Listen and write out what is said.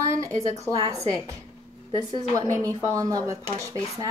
One is a classic. This is what made me fall in love with Poshe face